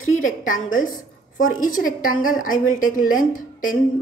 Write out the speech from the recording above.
Three rectangles. For each rectangle I will take length 10.